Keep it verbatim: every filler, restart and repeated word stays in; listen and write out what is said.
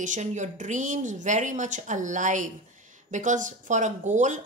Your dreams very much alive, because for a goal.